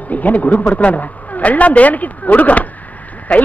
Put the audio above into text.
దెయ్యాన్ని గొడుగు పడుతున్నాను రా. పెళ్ళాం దెయ్యానికి గొడుగా?